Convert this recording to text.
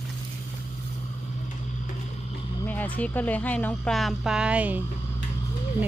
แม่อาชีก็เลยให้น้องปรามไป